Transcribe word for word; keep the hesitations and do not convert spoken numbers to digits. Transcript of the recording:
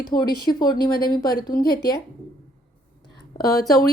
थोडीशी फोडणीमध्ये मी परतून घेते आहे. चवळी.